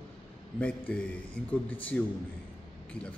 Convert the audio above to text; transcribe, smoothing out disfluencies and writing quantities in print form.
Mette in condizione chi la